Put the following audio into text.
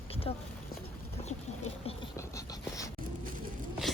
Kitap.